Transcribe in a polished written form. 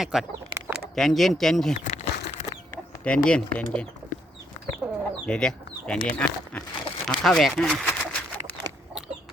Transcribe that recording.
ให้ก่อน ใจเย็นใจเย็น ใจเย็นใจเย็น เดี๋ยวเดี๋ยวใจเย็นอ่ะอ่ะเอาข้าวแหวกให้